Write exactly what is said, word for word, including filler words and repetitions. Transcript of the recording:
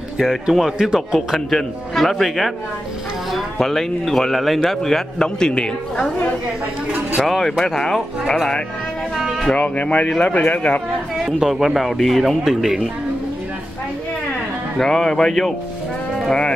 Giờ chúng tôi tiếp tục cuộc hành trình Las Vegas và lên gọi là lên Las Vegas đóng tiền điện. Rồi bye Thảo ở lại. Rồi ngày mai đi Las Vegas gặp. Chúng tôi bắt đầu đi đóng tiền điện. Rồi bye Dung. Bye.